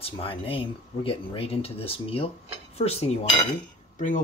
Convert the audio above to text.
It's my name. We're getting right into this meal. First thing you want to do, bring